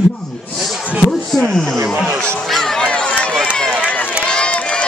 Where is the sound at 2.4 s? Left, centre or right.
Centre.